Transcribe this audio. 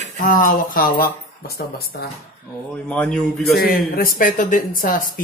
hahawak-hawak, basta-basta. Oo, yung mga newbie kasi. Respeto din sa